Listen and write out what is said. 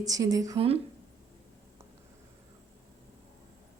দেখুন।